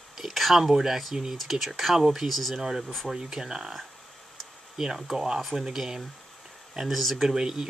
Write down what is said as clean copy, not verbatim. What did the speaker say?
A combo deck, you need to get your combo pieces in order before you can, you know, go off, win the game. And this is a good way to eat